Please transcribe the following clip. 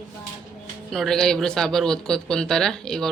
ನೋಡ್ರಿ, ಈಗ ಇಬ್ರು ಸಾಬರ್ ಓದ್ಕೋತ ಕುಂತಾರ ಈಗ.